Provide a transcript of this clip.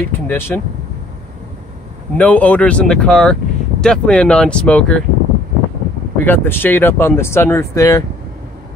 Condition. No odors in the car. Definitely a non-smoker. We got the shade up on the sunroof there.